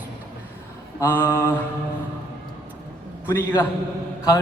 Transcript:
아, 분위기가 가을.